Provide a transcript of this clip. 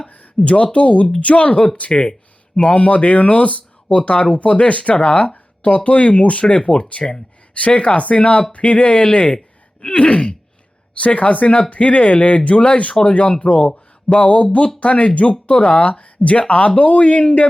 যত উজ্জ্বল হচ্ছে, মোহাম্মদ ইউনূস ও তার উপদেষ্টারা ততই মুষড়ে পড়ছেন। শেখ হাসিনা ফিরে এলে জুলাই ষড়যন্ত্র বা অভ্যুত্থানে যুক্তরা যে আদৌ।